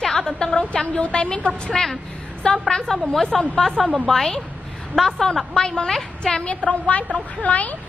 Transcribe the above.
ចាអត់ទន្ទឹងរង់ចាំយូរតែមានគ្រប់ឆ្នាំ05 06 07 08ដល់013បងណាចាមានត្រង់វែងត្រង់ខ្លី។